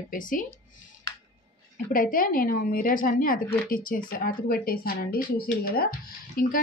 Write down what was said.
చెప్పేసి. ఇప్పుడైతే నేను మిర్రర్స్ అన్నీ అతుకు పెట్టేసానండి, చూసిరు కదా. ఇంకా.